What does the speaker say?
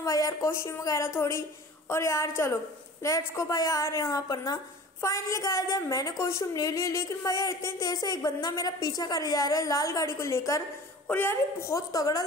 भाई यार कॉस्ट्यूम वगैरह थोड़ी। और यार चलो let's go भाई यार यहाँ पर ना फाइनली गाइस यार मैंने कॉस्ट्यूम ले लिया, लेकिन भाई यार इतनी तेज से एक बंदा मेरा पीछा करे जा रहा है लाल गाड़ी को लेकर। और यार ये बहुत तगड़ा।